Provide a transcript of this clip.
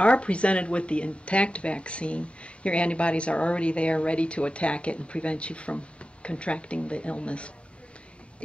Are presented with the intact vaccine, your antibodies are already there, ready to attack it and prevent you from contracting the illness.